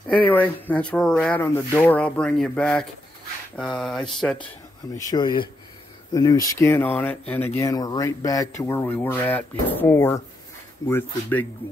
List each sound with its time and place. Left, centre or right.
0.1 s speech: centre
4.9 s speech: centre